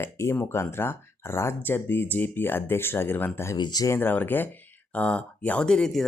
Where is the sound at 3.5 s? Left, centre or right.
Left.